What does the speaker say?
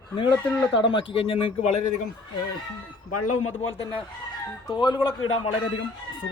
നീളത്തിലുള്ള തടമാക്കി കഴിഞ്ഞാൽ നിങ്ങൾക്ക് വളരെയധികം വള്ളവും അതുപോലെ തന്നെ തോലുകളൊക്കെ ഇടാൻ വളരെയധികം.